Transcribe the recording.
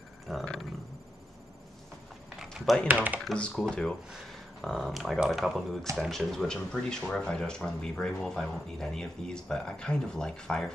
But you know, this is cool too. I got a couple new extensions, which I'm pretty sure if I just run LibreWolf, I won't need any of these, but I kind of like Firefox.